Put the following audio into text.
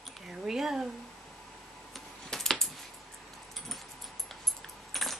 Here we go.